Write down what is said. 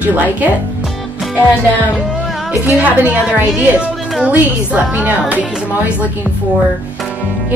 You like it? And if you have any other ideas, please let me know, because I'm always looking for, you